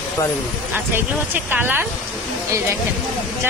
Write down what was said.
আচ্ছা, এগুলো হচ্ছে কালার, এই দেখেন।